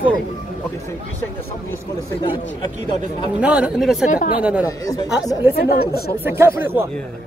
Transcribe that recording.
Okay, so you're saying that some of your scholars say that Aqidah doesn't have to. No, I never said that. No. Listen, listen carefully, ikhwan.